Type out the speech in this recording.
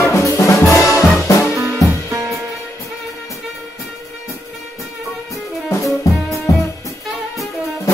(no speech)